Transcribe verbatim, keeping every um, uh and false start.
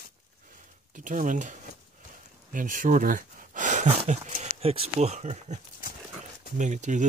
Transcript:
determined and shorter explorer to make it through this.